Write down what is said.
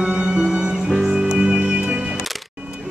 (no speech)